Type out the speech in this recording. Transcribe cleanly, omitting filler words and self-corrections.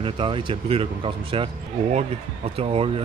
Minutter, ikke bry dere om hva som skjer, og at du òg.